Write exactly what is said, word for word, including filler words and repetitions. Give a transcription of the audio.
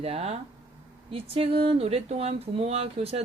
이 책은 오랫동안 부모와 교사.